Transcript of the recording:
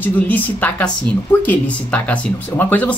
Licitar cassino. Por que licitar cassino? Uma coisa é você